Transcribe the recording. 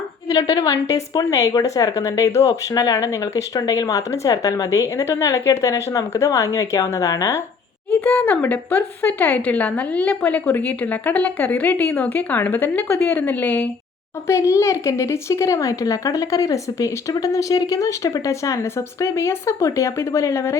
ഇതിലോട്ടൊരു 1 teaspoon നെയ്യ് കൂടെ ചേർക്കുന്നുണ്ട്. ഇത് ഓപ്ഷണലാണ്, നിങ്ങൾക്ക് ഇഷ്ടമുണ്ടെങ്കിൽ മാത്രം ചേർത്താൽ മതി. എന്നിട്ടൊന്ന് ഇളക്കിയെടുത്തതിന് ശേഷം നമുക്കിത് വാങ്ങി വെക്കാവുന്നതാണ്. ഇതാ നമ്മുടെ പെർഫെക്റ്റ് ആയിട്ടുള്ള നല്ല പോലെ കുറുകിയിട്ടുള്ള കടലക്കറി റെഡി. നോക്കി കാണുമ്പോൾ തന്നെ കൊതി വരുന്നില്ലേ? അപ്പോൾ എല്ലാവർക്കും എന്റെ രുചികരമായിട്ടുള്ള കടലക്കറി റെസിപ്പി ഇഷ്ടപ്പെട്ടെന്ന് വിചാരിക്കുന്നു. ഇഷ്ടപ്പെട്ട ചാനൽ സബ്സ്ക്രൈബ് ചെയ്യുക, സപ്പോർട്ട് ചെയ്യുക. അപ്പോൾ ഇതുപോലെയുള്ള